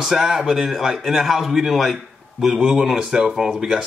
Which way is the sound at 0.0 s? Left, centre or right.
Centre.